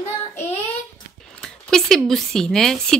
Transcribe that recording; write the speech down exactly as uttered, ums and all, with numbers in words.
E queste bustine si